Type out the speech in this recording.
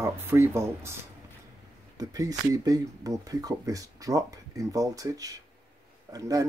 About 3 volts. The PCB will pick up this drop in voltage and then